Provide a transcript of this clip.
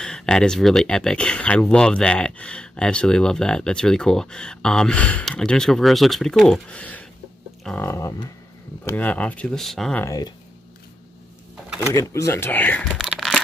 That is really epic. I love that. I absolutely love that. That's really cool. And Scorpios looks pretty cool. I'm putting that off to the side. Look at Zentar.